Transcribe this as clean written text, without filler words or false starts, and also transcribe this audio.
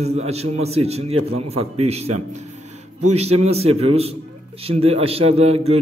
Açılması için yapılan ufak bir işlem. Bu işlemi nasıl yapıyoruz? Şimdi aşağıda